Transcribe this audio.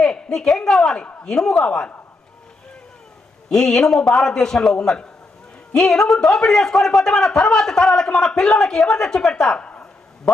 నీకేం కావాలి? ఇనుము కావాలి. ఈ ఇనుము భారతదేశంలో ఉన్నది. ఈ ఇనుము దోపిడీ చేసుకొని పోతే మన తర్వాతి తరాలకి, మన పిల్లలకి ఎవరు తెచ్చి పెడతారు?